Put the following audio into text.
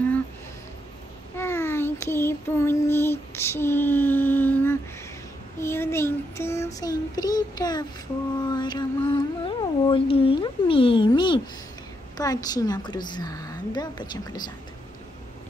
Ai, que bonitinho. E o dentão sempre pra fora, mamãe, o olhinho, Mimi. Patinha cruzada, patinha cruzada.